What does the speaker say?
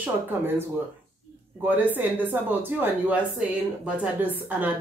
Shortcomings were. God is saying this about you and you are saying, but I just and I.